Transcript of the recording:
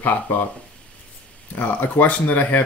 Pop up. A question that I have